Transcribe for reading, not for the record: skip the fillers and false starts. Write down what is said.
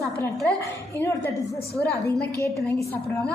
சாப்பிட்ற இடத்துல இன்னொரு தட்டு சோறு அதிகமாக கேட்டு வாங்கி சாப்பிடுவாங்க.